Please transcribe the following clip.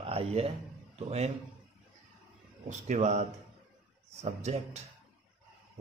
आई है तो एम, उसके बाद सब्जेक्ट।